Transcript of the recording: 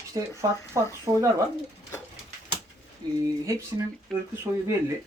İşte farklı farklı soylar var. Hepsinin ırkı soyu belli.